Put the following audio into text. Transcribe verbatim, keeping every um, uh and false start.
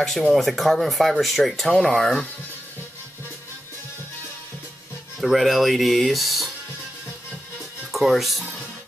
Actually went with a carbon fiber straight tone arm. The red L E Ds. Of course,